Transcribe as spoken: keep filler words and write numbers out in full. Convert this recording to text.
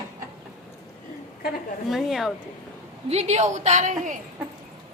ખરેખર. નહીં આવતી. વિડીયો ઉતારે હે.